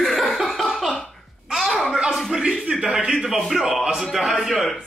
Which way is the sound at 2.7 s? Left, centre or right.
Right.